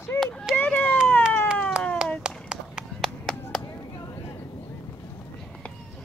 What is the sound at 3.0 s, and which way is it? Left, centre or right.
Clapping, centre.